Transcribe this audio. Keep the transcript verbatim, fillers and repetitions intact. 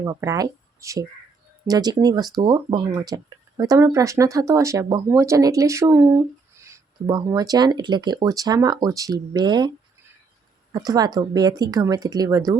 વપરાય છે. નજીકની વસ્તુઓ બહુવચન. હવે તમને પ્રશ્ન થતો હશે, બહુવચન એટલે શું? બહુવચન એટલે કે ઓછામાં ઓછી બે અથવા તો બેથી ગમે તેટલી વધુ.